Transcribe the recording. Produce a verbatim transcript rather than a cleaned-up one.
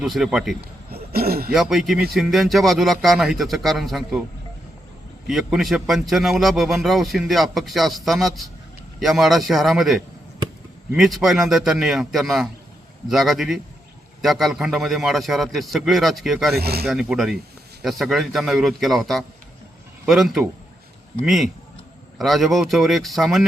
दुसरे पाटील. यापैकी मी शिंदेच्या बाजूला का नाही त्याचं कारण सांगतो की एकोणीसशे पंच्याण्णवला बबनराव शिंदे अपक्ष असतानाच या माढा शहरामध्ये मीच पहिल्यांदा त्यांनी त्यांना जागा दिली. त्या कालखंडामध्ये माढा शहरातले सगळे राजकीय कार्यकर्ते आणि पुढारी या सगळ्यांनी त्यांना विरोध केला होता. परंतु मी राजाभाऊ चौरे एक सामान्य.